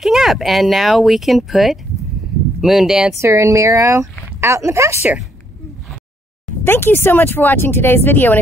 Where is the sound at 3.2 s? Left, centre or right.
Right.